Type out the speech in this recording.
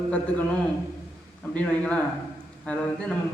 கற்றுக்கணும் அப்படின்னு வைங்களேன், அதில் வந்து நம்ம.